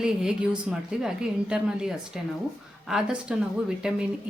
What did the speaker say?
ಹೇಗೆ ಯೂಸ್ ಮಾಡ್ತೀವಿ, ಹಾಗೆ ಇಂಟರ್ನಲಿ ಅಷ್ಟೇ. ನಾವು ಆದಷ್ಟು ನಾವು ವಿಟಮಿನ್.